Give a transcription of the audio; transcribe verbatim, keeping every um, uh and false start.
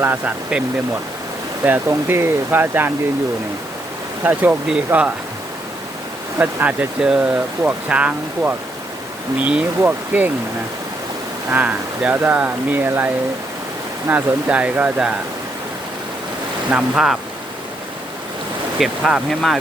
ราสัตว์เต็มไปหมด แต่ตรงที่พระอาจารย์ยืนอยู่นี่ ถ้าโชคดีก็ ก็อาจจะเจอพวกช้างพวก หมีพวกเก้งนะ อ่า เดี๋ยวถ้ามีอะไร น่าสนใจก็จะ นำภาพ เก็บภาพให้มาก